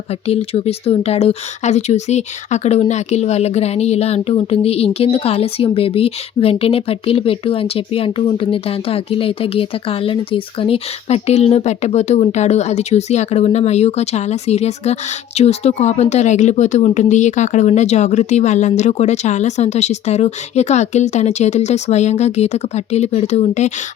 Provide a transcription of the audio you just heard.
పట్టీలు చూపిస్తూ ఉంటాడు. అది చూసి అక్కడ ఉన్న అఖిల్ వాళ్ళ గ్రాని ఇలా అంటూ ఉంటుంది, ఇంకెందుకు ఆలస్యం బేబీ, వెంటనే పట్టీలు పెట్టు అని చెప్పి అంటూ ఉంటుంది. దాంతో అఖిల్ అయితే గీత కాళ్ళను తీసుకొని పట్టీలను పెట్టబోతూ ఉంటాడు. అది చూసి అక్కడ ఉన్న మయూక చాలా సీరియస్గా చూస్తూ కోపంతో రగిలిపోతూ ఉంటుంది. ఇక అక్కడ ఉన్న జాగృతి వాళ్ళందరూ కూడా చాలా సంతోషిస్తారు. ఇక అఖిల్ తన చేతులతో స్వయంగా గీతకు పట్టీలు పెడుతూ ఉంటే.